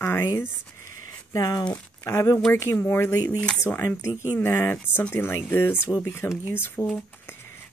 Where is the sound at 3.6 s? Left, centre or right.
Left.